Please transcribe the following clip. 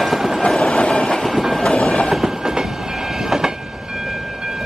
(no speech)